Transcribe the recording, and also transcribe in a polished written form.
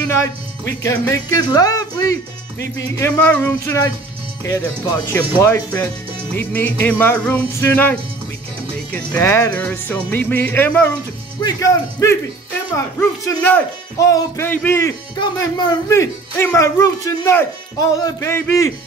Tonight. We can make it lovely. Meet me in my room tonight. Forget about your boyfriend. Meet me in my room tonight. We can make it better. So meet me in my room tonight. We gonna meet me in my room tonight. Oh baby, come in my room tonight. Oh baby.